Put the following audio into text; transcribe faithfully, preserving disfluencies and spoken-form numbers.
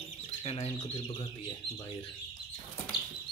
है ना, इनको फिर भगाती है बाहर।